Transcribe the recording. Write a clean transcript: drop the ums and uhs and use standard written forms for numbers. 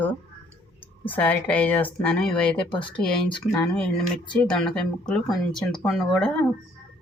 ఈసారి ట్రై చేస్తున్నాను. ఇవైతే ఫస్ట్ వేయించుకున్నాను. ఎండుమిర్చి, దొండకాయ ముక్కలు, కొంచెం చింతపండు కూడా.